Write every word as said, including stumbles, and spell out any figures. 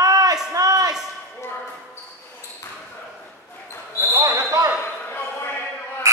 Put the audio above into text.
Nice, nice. That's ours, that's ours.